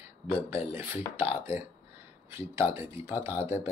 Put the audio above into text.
Due belle frittate, frittate di patate.